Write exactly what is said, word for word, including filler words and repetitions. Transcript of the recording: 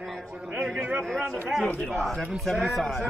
Better get her up around the town. Seven seventy-five.